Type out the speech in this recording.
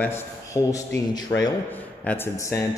West Holstein Trail. That's in San